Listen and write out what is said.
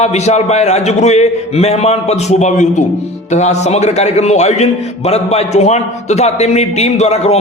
વિશાલભાઈ રાજગુરુએ મહેમાન પદ શોભાવ્યું હતું તથા સમગ્ર કાર્યક્રમનું આયોજન ભરતભાઈ ચૌહાણ તથા તેમની ટીમ દ્વારા કરવામાં.